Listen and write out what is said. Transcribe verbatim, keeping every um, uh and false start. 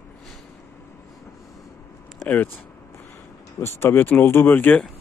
Evet. Burası tabiatın olduğu bölge.